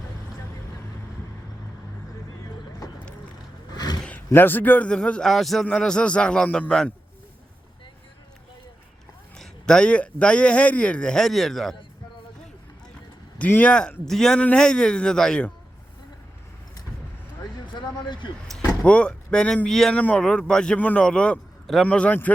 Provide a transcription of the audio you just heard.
Nasıl gördünüz? Ağaçların arasına saklandım ben. Dayı, dayı her yerde, her yerde. Dünyanın her yerinde dayı. Dayıcığım selamünaleyküm. Bu benim yeğenim olur, bacımın oğlu Ramazan.